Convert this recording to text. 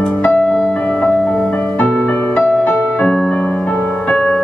(no speech)